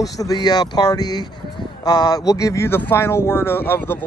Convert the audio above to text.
Most of the party. We'll give you the final word of the vlog.